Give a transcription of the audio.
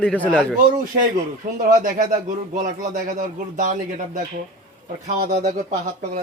চলে আসবে। গরু সেই গরু সুন্দর হয় দেখা দেয়, গরুর গলা টলা দেখা দেয়, গরুর দাঁড়ানি গেটআপ দেখো, ওর খাওয়া দাওয়া দেখো, পা হাত পা।